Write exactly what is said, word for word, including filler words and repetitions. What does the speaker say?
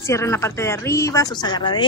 Cierre en la parte de arriba, sus agarraderas.